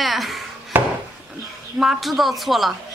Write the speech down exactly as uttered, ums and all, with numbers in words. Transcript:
妈知道错了。